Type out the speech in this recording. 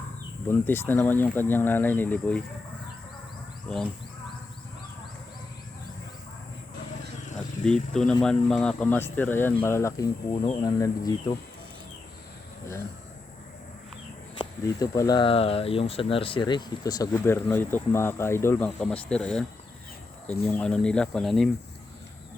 Buntis na naman yung kanyang nanay ni Liboy. Ayan. At dito naman mga kamaster, ayan, malalaking puno na nandito. Ayan. Dito pala yung sa nursery, ito sa gobyerno ito mga ka-idol, mga kamaster, ayan. Yan yung ano nila, pananim.